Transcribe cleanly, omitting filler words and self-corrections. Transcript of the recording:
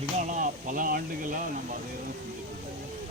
ஆனால் பல ஆண்டுகளாக நம்ம அதே தான் செஞ்சுட்டு இருக்கோம்.